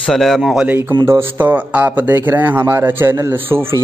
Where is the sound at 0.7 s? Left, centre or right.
Right.